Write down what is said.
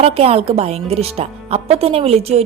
ഒക്കെ ആൾക്ക് ഭയങ്കര ഇഷ്ടമാണ്. അപ്പൊ തന്നെ വിളിച്ചു.